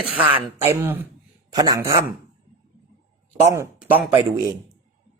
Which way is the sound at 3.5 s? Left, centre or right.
Centre.